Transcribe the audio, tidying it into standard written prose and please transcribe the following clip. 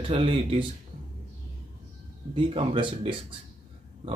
Literally it is decompressed discs. Now